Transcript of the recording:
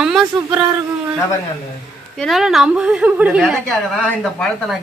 அம்மா சூப்பரா இருக்குங்க. நான் பாருங்க, அந்த என்னால நம்பவே முடியல. விதைக்காக தான் இந்த பழத்தை நான்.